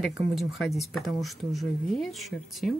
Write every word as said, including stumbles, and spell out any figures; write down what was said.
Будем ходить, потому что уже вечер, темно.